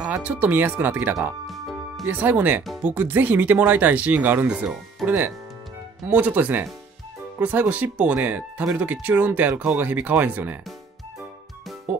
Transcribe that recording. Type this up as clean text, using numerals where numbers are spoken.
あー、ちょっと見えやすくなってきたか。いや、最後ね、僕ぜひ見てもらいたいシーンがあるんですよ。これね、もうちょっとですね。これ最後尻尾をね、食べるときチュルンってやる顔がヘビ可愛いんですよね。お、